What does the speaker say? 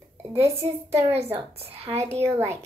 This is the result. How do you like